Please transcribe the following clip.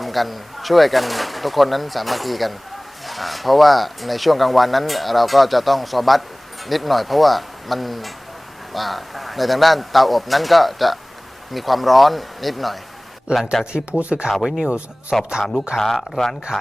กันช่วยกันทุกคนนั้นสามัคคีกัน เพราะว่าในช่วงกลางวันนั้นเราก็จะต้องซอบัตนิดหน่อย เพราะว่ามัน ในทางด้านเตาอบนั้นก็จะ มีความร้อนนิดหน่อย หลังจากที่ผู้สื่อข่าวไวนิวส์สอบถามลูกค้าร้านขาย